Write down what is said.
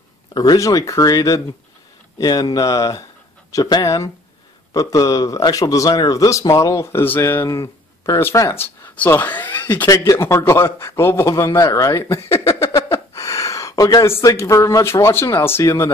Originally created in Japan, but the actual designer of this model is in Paris, France. So you can't get more global than that, right? Well, guys, thank you very much for watching. I'll see you in the next.